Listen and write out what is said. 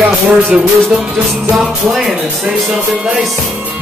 Got words of wisdom, just stop playing and say something nice.